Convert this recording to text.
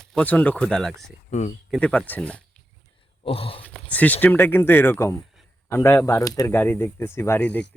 প্রচন্ড ক্ষুধা লাগছে, কিন্তু পাচ্ছেন না। ও। সিস্টেমটা কিন্তু এরকম। আমরা ভারতের গাড়ি দেখতেছি, বাড়ি দেখতেছি।